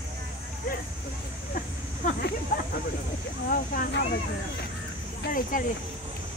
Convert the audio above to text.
चलिए चलिए।